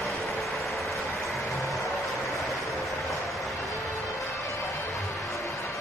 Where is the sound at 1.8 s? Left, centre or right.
Left.